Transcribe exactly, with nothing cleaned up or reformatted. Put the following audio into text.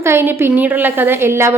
കഴിഞ്ഞ് പിന്നീടുള്ള കഥ എല്ലാവർക്കും.